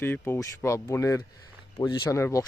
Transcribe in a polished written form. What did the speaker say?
পৌষ পার্বণের পজিশনের বক্স।